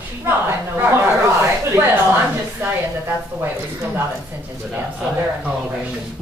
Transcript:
Right. Well, I'm just saying that that's the way it was filled out and sent in to them, so they're under I called him and